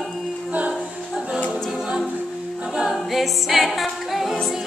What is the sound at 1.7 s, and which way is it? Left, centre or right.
A capella, centre.